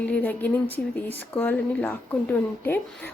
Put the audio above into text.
దగ్గర నుంచి ఇవి తీసుకోవాలని లాక్కుంటూ ఉంటే.